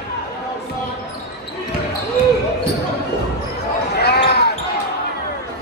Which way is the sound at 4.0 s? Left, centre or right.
Left.